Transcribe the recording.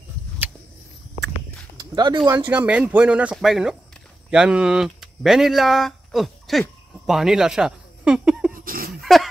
Da·ode uan chinga main point-ona sokbaignok. Ian vanilla, oh, chei, vanilla sa.